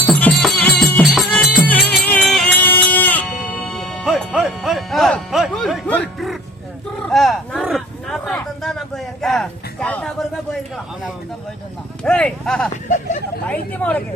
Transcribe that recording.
நான் நம்ம எங்க கரெக்டா போயிருக்கலாம். அப்படிதான் போயிட்டு வந்தான். ஏய், பைத்தியமா உனக்கு.